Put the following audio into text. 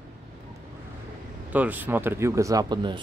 Тоже смотрит в юго-западную.